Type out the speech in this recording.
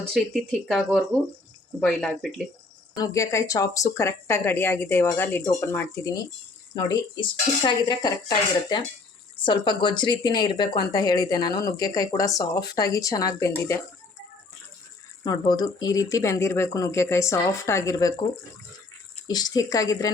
ರೀತಿ ಥಿಕ್ಕಾಗೋವರೆಗೂ ಬಾಯ್ಲ್ ಆಗಿಬಿಡ್ಲಿ. ನುಗ್ಗೆಕಾಯಿ ಚಾಪ್ಸು ಕರೆಕ್ಟಾಗಿ ರೆಡಿ ಆಗಿದೆ. ಇವಾಗ ಲಿಡ್ ಓಪನ್ ಮಾಡ್ತಿದ್ದೀನಿ ನೋಡಿ. ಇಷ್ಟು ಥಿಕ್ಕಾಗಿದ್ದರೆ ಕರೆಕ್ಟಾಗಿರುತ್ತೆ. ಸ್ವಲ್ಪ ಗೊಜ್ಜು ರೀತಿಯೇ ಇರಬೇಕು ಅಂತ ಹೇಳಿದ್ದೆ ನಾನು. ನುಗ್ಗೆಕಾಯಿ ಕೂಡ ಸಾಫ್ಟಾಗಿ ಚೆನ್ನಾಗಿ ಬೆಂದಿದೆ ನೋಡ್ಬೋದು. ಈ ರೀತಿ ಬೆಂದಿರಬೇಕು ನುಗ್ಗೆಕಾಯಿ, ಸಾಫ್ಟಾಗಿರಬೇಕು. ಇಷ್ಟು ಥಿಕ್ಕಾಗಿದ್ದರೆ.